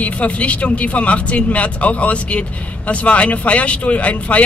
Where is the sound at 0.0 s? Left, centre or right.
Left.